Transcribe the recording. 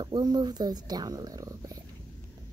We'll move those down a little bit.